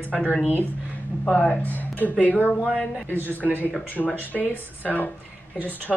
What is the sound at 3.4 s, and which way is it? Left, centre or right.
Speech, left.